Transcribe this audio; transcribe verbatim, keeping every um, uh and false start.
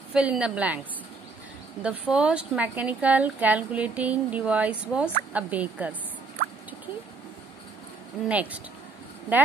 Fill in the blanks. The first mechanical calculating device was abacus. Okay. Next.